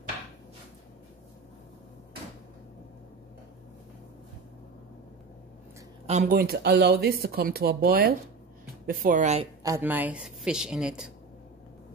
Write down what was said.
I'm going to allow this to come to a boil before I add my fish in it.